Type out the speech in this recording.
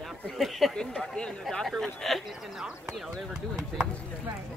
Then the doctor was in the, you know, they were doing things. Right.